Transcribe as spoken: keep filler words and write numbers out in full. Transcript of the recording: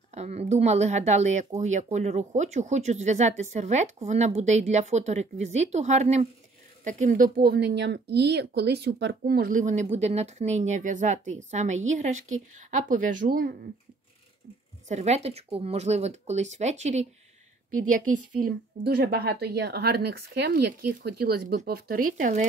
Думали, гадали, якого я кольору хочу. Хочу зв'язати серветку, вона буде і для фотореквізиту гарним таким доповненням. І колись у парку, можливо, не буде натхнення в'язати саме іграшки, а пов'яжу серветочку, можливо, колись ввечері під якийсь фільм. Дуже багато є гарних схем, які хотілося б повторити, але